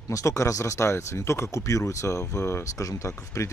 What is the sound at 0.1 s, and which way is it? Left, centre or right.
Speech, left.